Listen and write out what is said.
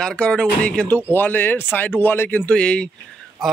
যার কারণে উনি কিন্তু ওয়ালে, সাইড ওয়ালে কিন্তু এই